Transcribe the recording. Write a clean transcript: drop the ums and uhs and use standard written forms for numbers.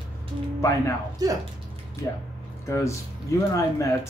By now. Yeah. Yeah. Because you and I met.